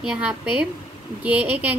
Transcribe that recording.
यहाँ पे ये एक।